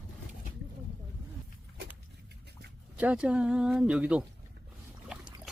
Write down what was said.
짜잔, 여기도.